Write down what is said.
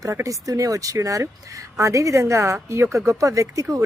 ప్రకటిస్తూనే వచ్చి ఉన్నారు. అదేవిధంగా ఈ యొక్క గొప్ప వ్యక్తికి.